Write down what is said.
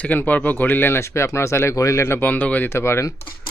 Second পর পর ঘড়ির লাইন আসবে, আপনারা চাইলে ঘড়ির লাইনটা বন্ধ করে দিতে পারেন।